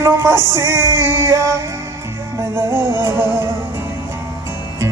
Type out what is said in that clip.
Nomás ella me daba.